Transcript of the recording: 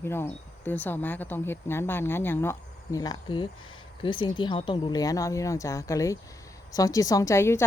พี่น้องตื่นเช้ามาก็ต้องเฮ็ดงานบ้านงานหยังเนาะนี่ล่ะคือสิ่งที่เราต้องดูแลเนาะพี่น้องจ๋าก็เลย สองจิตสองใจอยู่จ้ะ